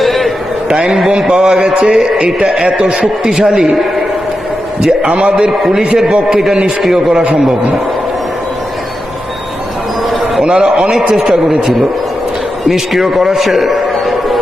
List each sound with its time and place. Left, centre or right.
0.0 s a sound: centre
1.1 s a man's voice: right
2.0 s a man's voice: right
5.0 s a man's voice: right
5.5 s a man's voice: centre
10.4 s a man's voice: right
11.1 s a man's voice: centre